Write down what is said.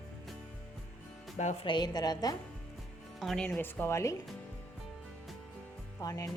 బాగా ఫ్రై అయిన తర్వాత ఆనియన్ వేసుకోవాలి. ఆనియన్ని.